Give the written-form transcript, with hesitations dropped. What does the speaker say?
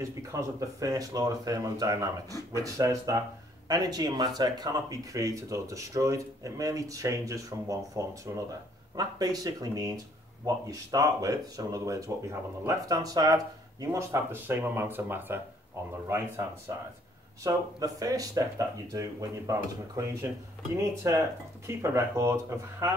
Is because of the first law of thermodynamics, which says that energy and matter cannot be created or destroyed, it merely changes from one form to another. And that basically means what you start with, so in other words what we have on the left hand side, you must have the same amount of matter on the right hand side. So the first step that you do when you balance an equation, you need to keep a record of how